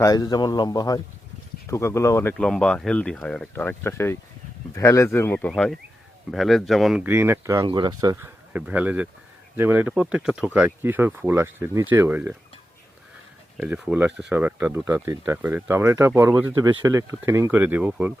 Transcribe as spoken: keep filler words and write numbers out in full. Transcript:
সাইজে যেমন লম্বা হয়, থোকাগুলো অনেক লম্বা, হেলদি হয় অনেকটা, অনেকটা সেই ভ্যালেজের মতো হয়। ভ্যালেজ যেমন গ্রিন একটা আঙ্গুর আসছে, ভ্যালেজের যেমন এটা প্রত্যেকটা থোকায় কী সব ফুল আসছে, নিচে হয়ে যায়, এই যে ফুল আসছে সব একটা দুটা তিনটা করে। তো আমরা এটা পরবর্তীতে বেশি হলে একটু থিনিং করে দেবো ফুল।